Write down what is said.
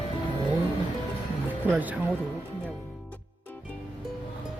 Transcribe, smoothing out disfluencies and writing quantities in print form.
오, 미꾸라지 장어도 판매하고.